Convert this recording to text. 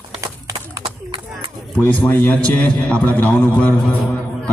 પોલીસમાં અહીંયા જ છે આપણા ગ્રાઉન્ડ ઉપર.